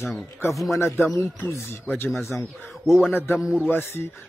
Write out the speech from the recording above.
Zangu. Kavu mwanadamu mpuzi wa djema zangu. Wo wanadamu murwasi,